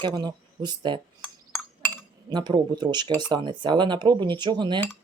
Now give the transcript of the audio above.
Воно густе. На пробу трошки останеться, але на пробу нічого не.